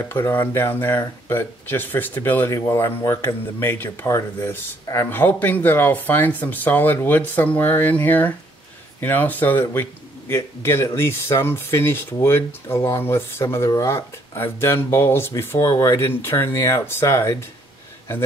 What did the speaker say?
Put on down there, but just for stability while I'm working the major part of this. I'm hoping that I'll find some solid wood somewhere in here, you know, so that we get at least some finished wood along with some of the rot. I've done bowls before where I didn't turn the outside, and